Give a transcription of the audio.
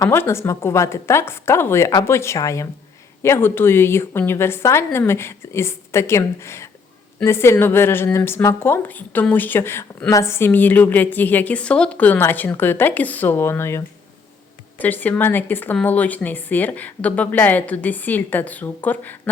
А можна смакувати так з кавою або чаєм. Я готую їх універсальними із таким не сильно вираженим смаком, тому що у нас в сім'ї люблять їх як із солодкою начинкою, так і з солоною. В в мене кисломолочний сир, додаю туди сіль та цукор.